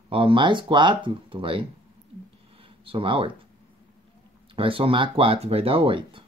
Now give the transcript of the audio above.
Ó, mais 4, tu vai somar 8. Vai somar 4 e vai dar 8.